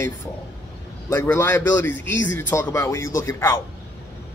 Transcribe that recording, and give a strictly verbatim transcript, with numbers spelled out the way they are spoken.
Fault. Like, reliability is easy to talk about when you're looking out.